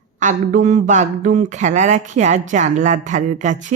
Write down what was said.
আগডুম বাগডুম খেলা রাখিয়া জানলার ধারের কাছে।